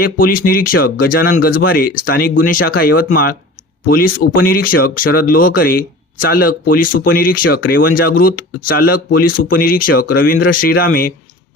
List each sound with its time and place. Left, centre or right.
0.0 s speech: left